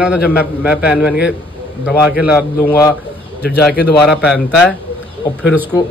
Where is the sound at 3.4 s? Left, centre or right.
Left.